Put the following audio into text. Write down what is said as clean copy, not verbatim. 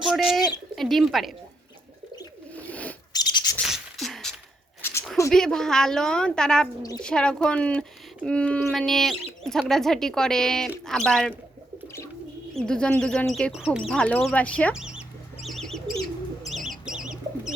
করে ডিম পাড়ে। খুবই ভালো, তারা সারাক্ষণ মানে ঝগড়াঝাটি করে, আবার দুজন দুজনকে খুব ভালোবাসে।